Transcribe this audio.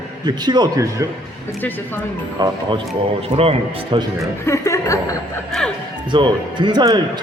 이제 키가 어떻게 되시죠? 173입니다. 저랑 비슷하시네요. 그래서 등산을